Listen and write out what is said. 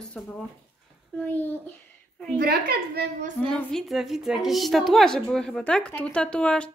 Co było? No i Brokat we włosach. No widzę, widzę. Jakieś tatuaże były chyba, tak? Tu tatuaż.